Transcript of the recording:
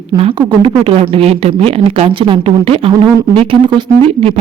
నాకు గుండెపోటు రావడం ఏంటమ్మి అని కాంచన అంటూ ఉంటే, అవునవును నీకెందుకు వస్తుంది, నీ